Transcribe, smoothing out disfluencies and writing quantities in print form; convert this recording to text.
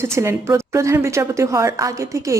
ছিলেন। প্রধান বিচারপতি হওয়ার আগে থেকেই।